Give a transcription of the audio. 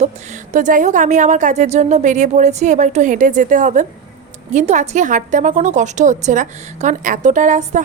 তো যাই হোক, আমি আমার কাজের জন্য বেরিয়ে পড়েছি, এবার একটু হেঁটে যেতে হবে। কিন্তু আজকে হাঁটতে আমার কোনো কষ্ট হচ্ছে না, কারণ এতটা রাস্তা।